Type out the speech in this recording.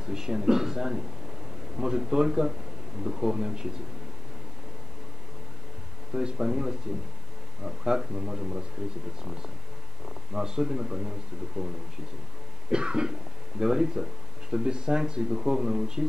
Священных писаний может только духовный учитель. То есть по милости Бхакт мы можем раскрыть этот смысл, но особенно по милости духовного учителя. Говорится, что без санкций духовного учителя